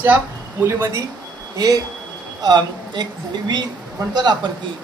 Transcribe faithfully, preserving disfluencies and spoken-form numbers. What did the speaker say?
मुलीमध्ये हे अम, एक दैवी म्हणतो ना आपण की.